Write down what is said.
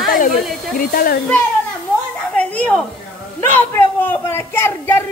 Grítalo. Pero la mona me dijo, no, pero vos, ¿para qué? Ya.